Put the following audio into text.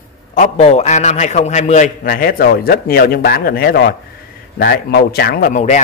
Oppo A5 2020 là hết rồi, rất nhiều nhưng bán gần hết rồi. Đấy, màu trắng và màu đen.